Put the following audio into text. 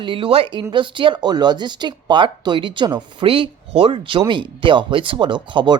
লিলুয়ায় industrial ও logistic park তৈরির জন্য free hold জমি দেওয়া হয়েছে বলেও খবর।